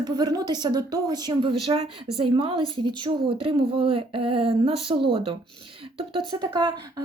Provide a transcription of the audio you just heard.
Повернутися до того, чим ви вже займалися, від чого отримували насолоду. Тобто це така.